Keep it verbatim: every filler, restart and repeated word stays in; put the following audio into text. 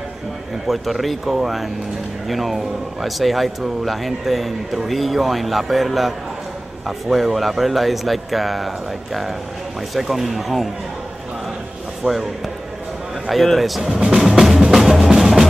In Puerto Rico, and you know, I say hi to la gente en Trujillo, en La Perla, a fuego. La Perla is like uh, like uh, my second home. A fuego. Calle trece.